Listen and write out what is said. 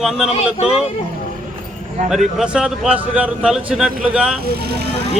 వందనములతో మరి ప్రసాద్ పాస్టర్ గారు తలచినట్లుగా.